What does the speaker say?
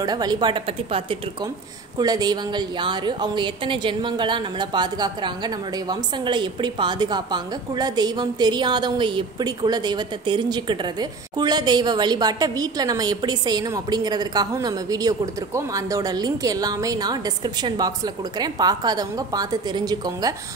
வழிபாட்டை பற்றி பார்த்துட்ருக்கோம். குல தெய்வங்கள் யார், அவங்க எத்தனை ஜென்மங்களாக நம்மளை பாதுகாக்கிறாங்க, நம்மளுடைய வம்சங்களை எப்படி பாதுகாப்பாங்க, குல தெய்வம் தெரியாதவங்க எப்படி குல தெய்வத்தை தெரிஞ்சுக்கிடுறது, குல தெய்வ வழிபாட்டை வீட்டில் நம்ம எப்படி செய்யணும் அப்படிங்கிறதுக்காகவும் நம்ம வீடியோ கொடுத்துருக்கோம். அதோட லிங்க் எல்லாமே நான் டிஸ்கிரிப்ஷன் பாக்ஸில் கொடுக்குறேன், பார்க்காதவங்க பார்த்து தெரிஞ்சுக்கோங்க.